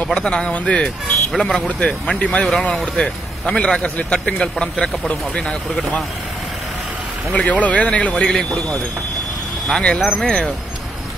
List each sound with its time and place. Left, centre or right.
0.1 s a man's voice: centre
2.1 s a man's voice: left
7.3 s speech: left
9.8 s a man's voice: centre